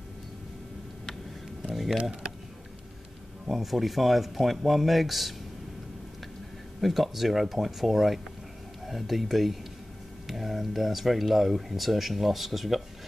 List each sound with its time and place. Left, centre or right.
1.7 s a sound: centre
2.0 s speech: right
3.4 s speech: centre
6.8 s speech: centre